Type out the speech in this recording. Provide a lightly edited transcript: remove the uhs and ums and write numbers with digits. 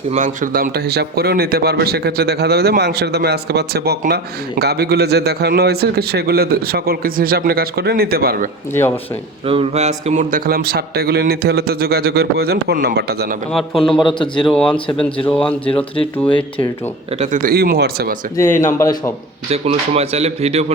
মাংসের দামটা হিসাব করেও নিতে পারবে। সেক্ষেত্রে দেখা যাবে যে মাংসের দামে আজকে পাচ্ছে বকনা গাভীগুলো যে দেখানো হয়েছে সেগুলো সকল কিছু হিসাব নিকাশ করে নিতে পারবে। জি অবশ্যই। রবিউল ভাই, আজকে মোট দেখালাম 7টা, এগুলো নিতে হলে তো যোগাযোগের প্রয়োজন, ফোন নাম্বারটা জানাবেন। আমার ফোন নম্বর হচ্ছে 01701032832। এটাতে তো ইমো হোয়াটসঅ্যাপ আছে। জি, এই নাম্বারে সব। যে কোনো সময় চাইলে ভিডিও।